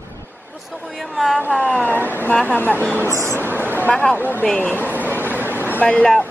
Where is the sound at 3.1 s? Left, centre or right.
Right.